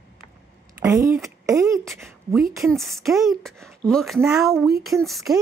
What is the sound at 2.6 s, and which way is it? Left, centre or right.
Speech, centre.